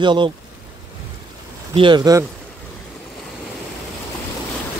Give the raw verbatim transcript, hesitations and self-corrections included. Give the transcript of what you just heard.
Bir yerden.